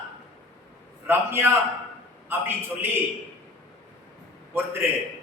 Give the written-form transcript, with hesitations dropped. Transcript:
ரம்யா அப்படின்னு சொல்லி ஒருத்தர்.